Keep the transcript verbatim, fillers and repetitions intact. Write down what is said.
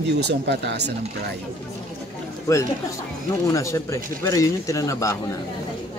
Hindi uso ang pataasan ng pride. Well, nung una, syempre, pero yun yung tinanabaho namin.